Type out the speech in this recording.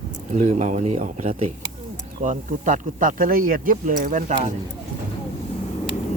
ลืมเอาอันนี้ออกพลาสติก ก่อนกูตัดให้ละเอียดยิบเลยแว่นตาเนี่ย